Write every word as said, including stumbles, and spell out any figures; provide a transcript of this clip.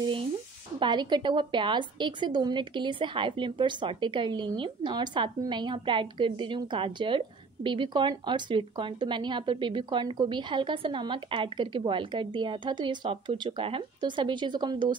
रही हूँ। बारीक कटा हुआ प्याज एक से दो मिनट के लिए इसे हाई फ्लेम पर सौटे कर लेंगे और साथ में मैं यहाँ पर ऐड कर दे रही हूँ गाजर, बेबी कॉर्न और स्वीट कॉर्न। तो मैंने यहाँ पर बेबी कॉर्न को भी हल्का सा नमक ऐड करके बॉयल कर दिया था, तो ये सॉफ्ट हो चुका है। तो सभी चीज़ों को हम दो।